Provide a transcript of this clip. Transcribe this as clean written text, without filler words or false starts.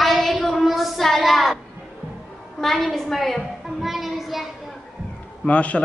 Alaikum assalam. My name is Mariam. And my name is Yahya. MashaAllah.